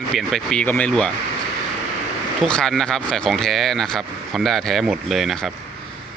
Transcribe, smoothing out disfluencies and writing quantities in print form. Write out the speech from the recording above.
เปลี่ยนไปปีก็ไม่รั่ว ทุกคันนะครับ ใส่ของแท้นะครับ Honda แท้หมดเลยนะครับ